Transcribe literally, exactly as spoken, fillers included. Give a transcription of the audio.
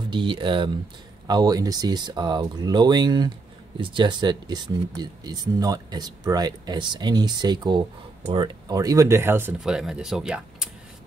The um, hour indices are glowing. It's just that it's, it's not as bright as any Seiko or or even the Helson for that matter. So yeah.